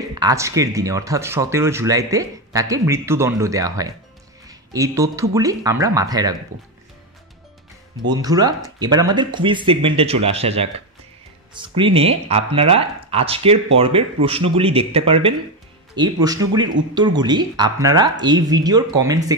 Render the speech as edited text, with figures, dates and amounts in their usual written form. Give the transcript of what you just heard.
আজকের দিনে অর্থাৎ 17 জুলাইতে তাকে মৃত্যুদণ্ড দেওয়া হয়। এই তথ্যগুলি আমরা মাথায় রাখব। বন্ধুরা, এবার আমাদের কুইজ সেগমেন্টে চলে আসা যাক। স্ক্রিনে আপনারা আজকের পর্বের প্রশ্নগুলি দেখতে পারবেন। এই প্রশ্নগুলির উত্তরগুলি আপনারা এই ভিডিওর কমেন্ট।